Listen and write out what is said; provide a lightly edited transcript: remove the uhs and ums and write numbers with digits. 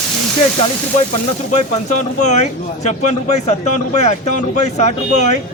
340 रुपये, 50 रुपये, 55 रुपये, 56 रुपये, 57 रुपये, 58 रुपये, 60 रुपये.